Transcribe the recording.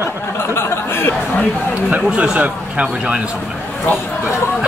They also serve cow vagina somewhere. But